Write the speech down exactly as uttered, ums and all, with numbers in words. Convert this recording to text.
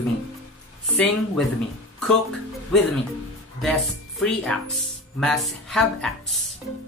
Me. Sing with me. Cook with me. Best free apps. Must have apps.